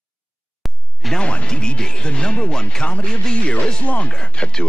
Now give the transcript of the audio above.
Now on DVD, the number one comedy of the year is longer. Tattoo.